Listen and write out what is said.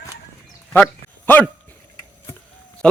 हट हट।